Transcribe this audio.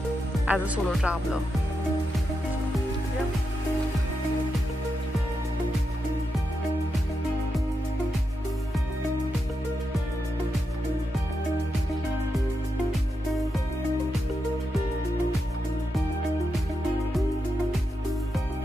as a solo traveler.